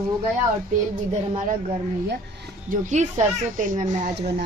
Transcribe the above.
हो गया और तेल भी इधर हमारा गर्म हो गया, जो कि सरसों तेल में मैं आज बना।